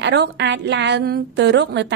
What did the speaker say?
រោគអាចឡើងទៅរកនៅ